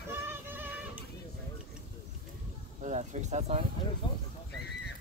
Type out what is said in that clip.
What is that, 3 sets already?